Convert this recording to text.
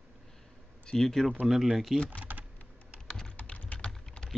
Si yo quiero ponerle aquí.